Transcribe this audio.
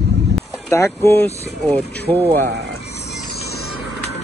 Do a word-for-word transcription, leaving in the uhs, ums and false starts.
Tacos Ochoas.